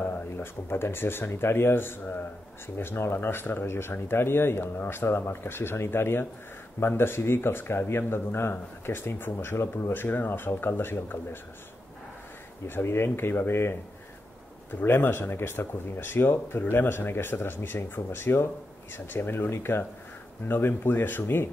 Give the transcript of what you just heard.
I les competències sanitàries, si més no a la nostra regió sanitària i a la nostra demarcació sanitària, van decidir que els que havíem de donar aquesta informació a la població eren els alcaldes i alcaldesses. I és evident que hi va haver problemes en aquesta coordinació, problemes en aquesta transmissió d'informació, i senzillament l'únic que no vam poder assumir.